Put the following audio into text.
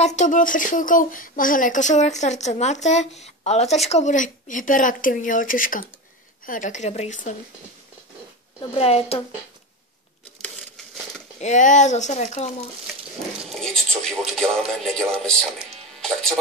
Tak to bylo před chvilkou Mazaný kocourek, který to máte, ale teďko bude hyperaktivní holčička. To je taky dobrý film. Dobré je to. Je, zase reklama. Nic, co v životě děláme, neděláme sami. Tak třeba